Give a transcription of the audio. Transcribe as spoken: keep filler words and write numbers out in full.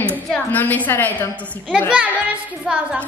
Già. Non ne sarei tanto sicura. La tua allora è schifosa.